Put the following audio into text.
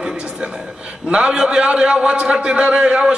ಇಚ್ಛಿಸ್ತೇನೆ. ನಾವು ಇವತ್ತು ಯಾರು ಯಾವ ವಾಚ್ ಕಟ್ಟಿದ್ದಾರೆ, ಯಾವ.